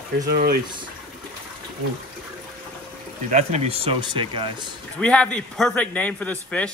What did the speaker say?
Here's the release. Ooh. Dude, that's going to be so sick, guys. We have the perfect name for this fish.